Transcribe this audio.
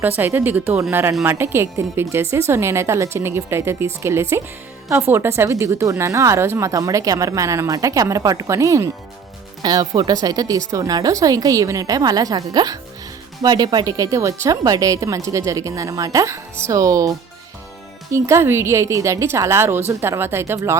Photos అయితే దిగుతూ ఉన్నారనమాట కేక్ తినిపించేసి. సో నేనైతే అలా చిన్న గిఫ్ట్ అయితే తీసుకెళ్ళేసి ఆ ఫొటోస్ అవి దిగుతూ ఉన్నాను. ఆ రోజు మా తమ్ముడే కెమెరామ్యాన్ అనమాట, కెమెరా పట్టుకొని ఫొటోస్ అయితే తీస్తూ ఉన్నాడు. సో ఇంకా ఈవినింగ్ టైం అలా చక్కగా బర్త్డే పార్టీకి అయితే వచ్చాం. బర్త్డే అయితే మంచిగా జరిగిందనమాట. సో ఇంకా వీడియో అయితే ఇదండి. చాలా రోజుల తర్వాత అయితే వ్లాగ్.